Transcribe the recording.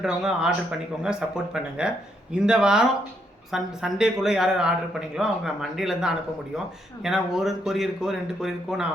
Order பண்ணிக்கோங்க, support பண்ணுங்கள். இந்த வாரம் சண்டேக்குள்ளே யார் யார் ஆர்டர் பண்ணீங்களோ அவங்க நான் மண்டேலேருந்து அனுப்ப முடியும். ஏன்னா ஒரு கொரியருக்கோ ரெண்டு கொரியருக்கோ நான்.